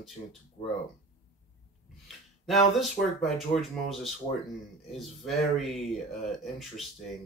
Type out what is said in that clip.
Continue to grow. Now, this work by George Moses Horton is very interesting.